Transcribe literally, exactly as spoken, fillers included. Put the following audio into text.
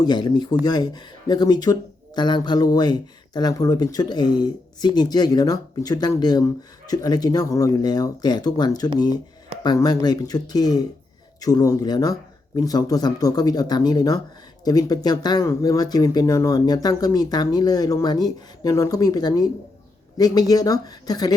ใหญ่และมีคู่ย่อย แล้วก็มีชุดตารางพารวย ตารางพารวยเป็นชุดไอ้ signature อยู่แล้วเนาะเป็นชุดดั้งเดิม ชุด original ของเราอยู่แล้ว แต่ทุกวันชุดนี้ปังมากเลยเป็นชุดที่ ชูโรงอยู่แล้วเนาะวิน สอง ตัว สาม ตัวก็วินเอาตามนี้เลยเนาะจะวินเป็นแนวตั้งหรือว่าจะวินเป็นแนวนอน แนวตั้งก็มีตามนี้เลยลงมานี้แนวนอนก็มีไปตามนี้ เลขไม่เยอะเนาะถ้าใครเล่น